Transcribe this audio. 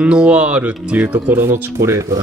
ノワールっていうところのチョコレート。